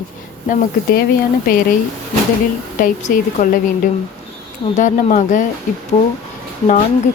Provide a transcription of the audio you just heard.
நமக்கு தேவையான பெயரை முதலில் டைப் செய்து கொள்ள வேண்டும். உதாரணமாக இப்போது 4.